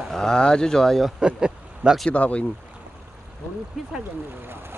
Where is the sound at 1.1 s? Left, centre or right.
Centre.